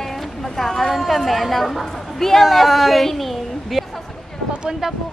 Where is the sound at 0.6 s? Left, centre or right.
Centre.